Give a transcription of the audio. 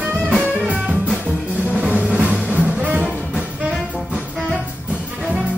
(no speech)